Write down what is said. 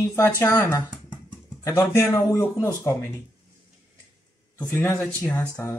Face Ana. Că doar pe Ana eu cunosc oamenii. Tu filmează ce asta?